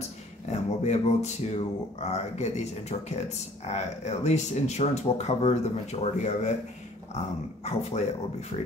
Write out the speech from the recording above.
And we'll be able to get these Introkits. At least insurance will cover the majority of it. Hopefully it will be free.